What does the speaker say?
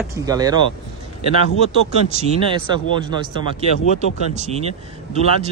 Aqui, galera, ó. É na rua Tocantina, essa rua onde nós estamos aqui é Rua Tocantínia. Do lado de